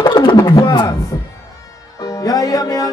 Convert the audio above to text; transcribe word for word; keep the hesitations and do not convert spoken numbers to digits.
Pass. Yeah, hear me?